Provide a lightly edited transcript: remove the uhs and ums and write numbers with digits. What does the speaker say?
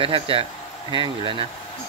ก็แทบจะแห้งอยู่แล้วนะ